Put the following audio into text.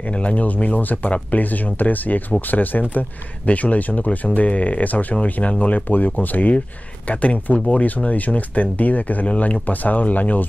En el año 2011 para PlayStation 3 y Xbox 360. De hecho, la edición de colección de esa versión original no la he podido conseguir. Catherine Full Body es una edición extendida que salió el año pasado, en el año.